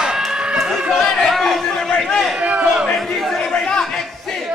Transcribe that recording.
Call that D-Generation. Call that D-Generation X shit.